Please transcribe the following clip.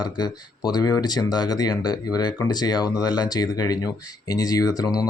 പൊതുവെ ഒരു ചിന്താഗതിയുണ്ട്, ഇവരെ കൊണ്ട് ചെയ്യാവുന്നതെല്ലാം ചെയ്തു കഴിഞ്ഞു, ഇനി ജീവിതത്തിലൊന്നും.